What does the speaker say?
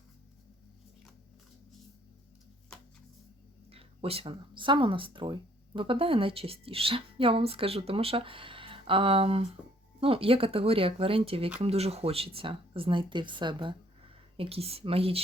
Ось вона, самонастрой. Випадає найчастіше, я вам скажу, тому що ну, є категорія кверентів, яким дуже хочеться знайти в себе якісь магічні.